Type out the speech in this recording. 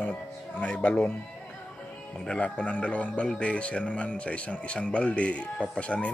May balon. Magdala ko ng dalawang balde, siya naman sa isang balde, papasanin.